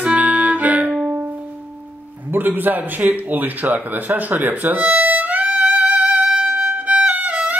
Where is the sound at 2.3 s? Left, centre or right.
Right.